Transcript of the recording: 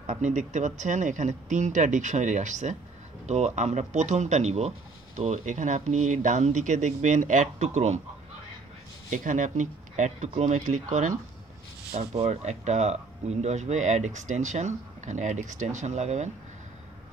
আপনি দেখতে পাচ্ছেন এখানে তিনটা ডিকশনারি আসছে। তো আমরা প্রথমটা নিব। তো এখানে আপনি ডান দিকে দেখবেন অ্যাড টু ক্রোম, এখানে আপনি অ্যাড টু ক্রোমে ক্লিক করেন। তারপর একটা উইন্ডো আসবে অ্যাড এক্সটেনশন, এখানে অ্যাড এক্সটেনশন লাগাবেন।